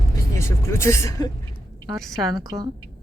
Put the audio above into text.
Пізніше включуся. Арсенко.